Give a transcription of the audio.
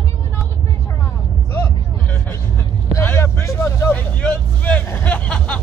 Only when all the fish are out. Hey, yeah, fish. And you'll swim.